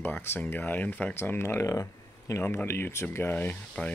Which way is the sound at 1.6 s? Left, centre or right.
Left.